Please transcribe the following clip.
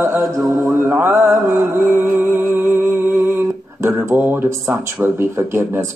أجر العاملين. The reward of such will be forgiveness.